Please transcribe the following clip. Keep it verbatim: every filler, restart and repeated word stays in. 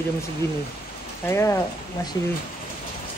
Jam segini. Saya masih.